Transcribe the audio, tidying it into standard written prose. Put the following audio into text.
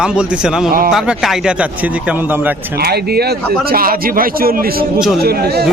দাম বলতেছে না, তারপর একটা আইডিয়া চাচ্ছি যে কেমন দাম রাখছেন। আইডিয়া চার্জি ভাই 40। 40।